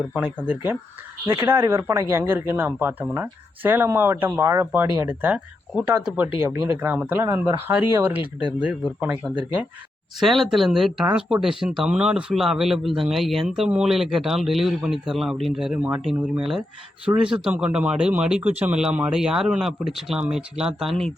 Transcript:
விற்பனைக்கு வந்திருக்கு. இந்த கிடாரி விற்பனைக்கு எங்கே இருக்குன்னு நாம் பார்த்தோம்னா, சேலம் மாவட்டம் வாழப்பாடி அடுத்த கூட்டாத்துப்பட்டி அப்படின்ற கிராமத்தில் நண்பர் ஹரி அவர்கள்கிட்ட இருந்து விற்பனைக்கு வந்திருக்கு. சேலத்துலேருந்து டிரான்ஸ்போர்ட்டேஷன் தமிழ்நாடு ஃபுல்லாக அவைலபிள் தாங்க. எந்த மூலையில் கேட்டாலும் டெலிவரி பண்ணி தரலாம் அப்படின்றாரு மாட்டின் உரிமையாளர். சுழி சுத்தம் கொண்ட மாடு, மடிக்குச்சம் எல்லா மாடு, யார் வேணால் பிடிச்சிக்கலாம், மேய்ச்சிக்கலாம். தண்ணி.